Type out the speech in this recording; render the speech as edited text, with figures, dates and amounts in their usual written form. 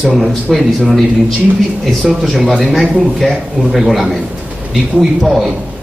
Quelli sono dei principi e sotto c'è un vademecum che è un regolamento, di cui poi